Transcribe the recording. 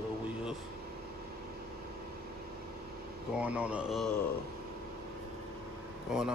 Wheels. Going on.